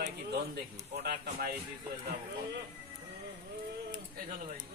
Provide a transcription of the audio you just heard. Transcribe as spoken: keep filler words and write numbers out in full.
কি দন দেখি কটা একটা মারি দিয়ে চলে যাবো। এই চলো ভাই।